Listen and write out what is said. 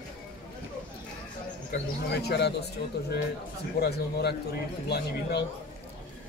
Lukáš, možno väčšia radosť o to, že si porazil Nora, ktorý tu v lani vyhral?